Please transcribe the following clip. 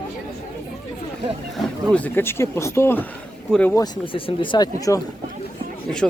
Друзі, качки по 100, кури 80, 70, нічого. Нічого.